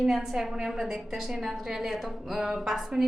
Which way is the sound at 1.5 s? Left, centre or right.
Centre.